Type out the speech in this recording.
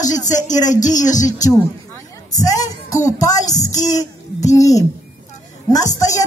І радіє життю. Це купальські дні. Настає.